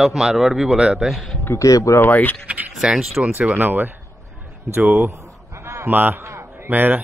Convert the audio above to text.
of Marwar भी बोला जाता है क्योंकि ये पूरा वाइट सैंडस्टोन से बना हुआ है, जो